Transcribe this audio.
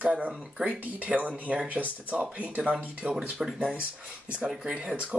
Got great detail in here, just it's all painted on detail, but it's pretty nice. He's got a great head sculpt.